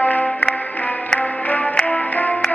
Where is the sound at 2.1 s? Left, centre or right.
Left.